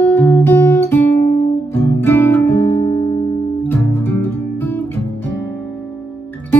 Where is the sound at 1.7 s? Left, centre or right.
Centre.